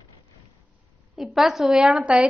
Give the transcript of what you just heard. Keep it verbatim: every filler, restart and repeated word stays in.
இப்போ சுவையான தயிர்.